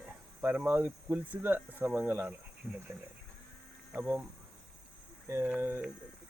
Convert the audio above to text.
പരമാവധി കുൽസിത ശ്രമങ്ങളാണ് ഇന്നത്തെ കാര്യം. അപ്പം.